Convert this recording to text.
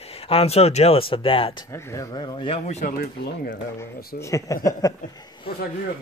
I'm so jealous of that. I had to have that on. Yeah, I wish I lived along that highway myself. Of course, I grew up.